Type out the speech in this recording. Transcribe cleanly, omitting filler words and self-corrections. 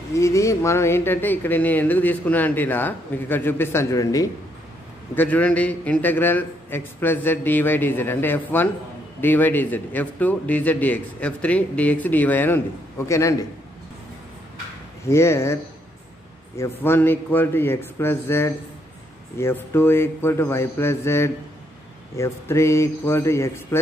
ఇది మనం ఏంటంటే ఇక్కడ నేను ఎందుకు తీసుకున్నాను అంటే ఇలా మీకు ఇక్కడ చూపిస్తాను చూడండి. ఇక్కడ చూడండి, integral x plus z dy dz అంటే f1 dy dz, f2 dz dx, f3 dx dy అని ఉంది. ఓకేనండి. Here f1 equal to x plus z, f2 equal to y plus z, f3 equal to x plus.